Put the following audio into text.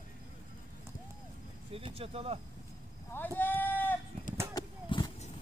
Selin çatala. Haydi.